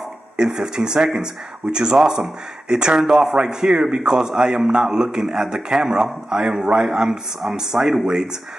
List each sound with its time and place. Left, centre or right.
0.4 s a man's voice: centre